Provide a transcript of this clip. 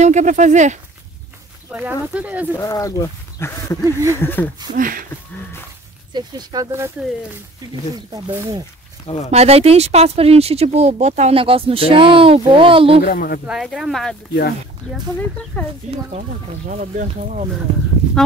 O que é pra fazer? Olhar a natureza. Água. Ser fiscal da natureza. O que que isso aqui tá aberto? Mas aí tem espaço pra gente, tipo, botar o negócio no chão, o bolo. Tem gramado. Lá é gramado. E a Bianca veio pra cá. Ih, tá, vala aberta lá, meu.